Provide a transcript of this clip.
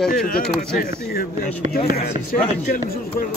شوف ذاك.